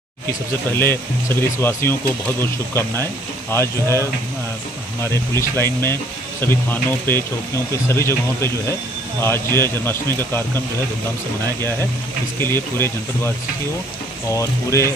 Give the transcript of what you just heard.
कि सबसे पहले सभी देशवासियों को बहुत बहुत शुभकामनाएं। आज जो है हमारे पुलिस लाइन में सभी थानों पे, चौकियों पे, सभी जगहों पे जो है आज जन्माष्टमी का कार्यक्रम जो है धूमधाम से मनाया गया है। इसके लिए पूरे जनपदवासियों और पूरे